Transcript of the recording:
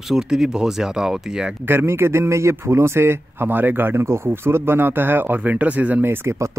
खूबसूरती भी बहुत ज़्यादा होती है। गर्मी के दिन में ये फूलों से हमारे गार्डन को खूबसूरत बनाता है और विंटर सीज़न में इसके पत्तों।